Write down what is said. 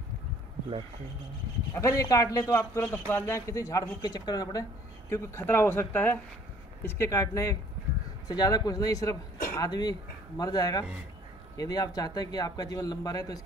अगर ये काट ले तो आप तुरंत अस्पताल जाएं, किसी झाड़ फूक के चक्कर में न पड़े, क्योंकि खतरा हो सकता है। इसके काटने से ज़्यादा कुछ नहीं, सिर्फ आदमी मर जाएगा। यदि आप चाहते हैं कि आपका जीवन लंबा रहे तो।